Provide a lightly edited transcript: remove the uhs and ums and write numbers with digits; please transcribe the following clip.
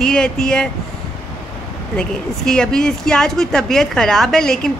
रहती है। देखिए इसकी अभी इसकी आज कोई तबीयत ख़राब है, लेकिन।